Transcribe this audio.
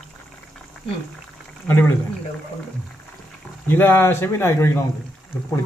അടിപൊളിയല്ലേ? ഉണ്ട്, ഉപ്പുണ്ട്. ഈ ലാശം വിനാഗിരി ഒഴിക്കണം നമുക്ക്. ഇത് പൊളി.